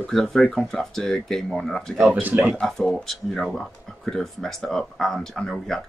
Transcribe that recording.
Because I was very confident after game one and after game two, I thought, you know, I could have messed that up, and I know he had